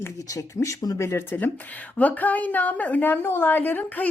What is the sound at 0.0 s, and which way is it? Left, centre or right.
Speech, left.